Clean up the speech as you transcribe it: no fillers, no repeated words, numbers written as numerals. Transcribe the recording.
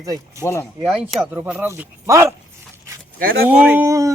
बोला ना. हे 80,000 रुपये राहू दे. मार. काय दाखव रे?